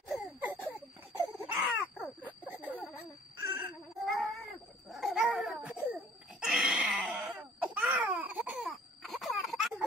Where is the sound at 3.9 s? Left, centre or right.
Centre.